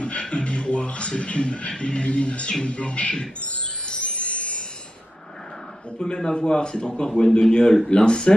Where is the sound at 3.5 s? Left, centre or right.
Left.